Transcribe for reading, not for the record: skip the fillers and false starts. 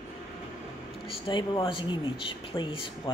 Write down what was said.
Stabilizing image, please wait.